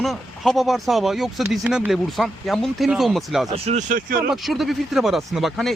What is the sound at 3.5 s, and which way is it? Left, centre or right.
Speech, right.